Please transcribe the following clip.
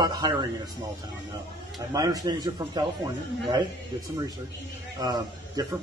About hiring in a small town now. My understanding is you're from California, right? Did some research. Different.